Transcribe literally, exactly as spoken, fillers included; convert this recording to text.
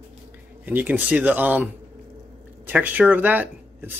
And you can see the um, texture of that. It's